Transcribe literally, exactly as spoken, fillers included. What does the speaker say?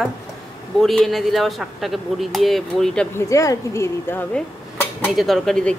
বড়ি এনে দিলে আবার শাকটাকে বড়ি দিয়ে বড়িটা ভেজে আর কি দিয়ে দিতে হবে। নিচে তরকারি।